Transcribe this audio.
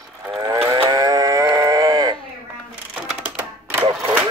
Way around it, across that.